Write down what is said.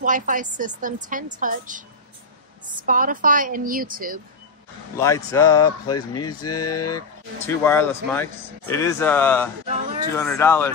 Wi-Fi system, 10 touch, Spotify and YouTube. Lights up, plays music, 2 wireless mics. It is $200.